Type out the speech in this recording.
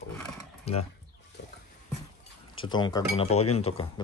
Да. Так. Что-то он как бы наполовину только.